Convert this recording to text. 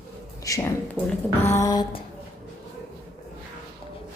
Shampoo, look at that.